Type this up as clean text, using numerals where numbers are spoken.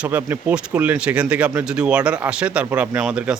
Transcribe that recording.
শপে আপনি পোস্ট করলেন, সেখান থেকে আপনার যদি অর্ডার আসে তারপর আপনি আমাদের কাছ।